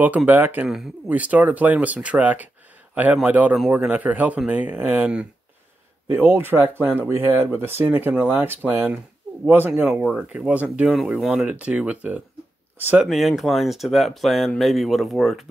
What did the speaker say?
Welcome back, and we started playing with some track. I have my daughter Morgan up here helping me, and the old track plan that we had with the Scenic and Relax plan wasn't going to work. It wasn't doing what we wanted it to. With the setting the inclines to that plan maybe would have worked,